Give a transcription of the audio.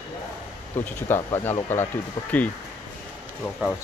7 juta, platnya lokal AD tipe G, lokal.